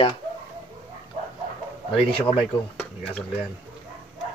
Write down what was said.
Malinis yung kamay ko. Nagasan ko yan.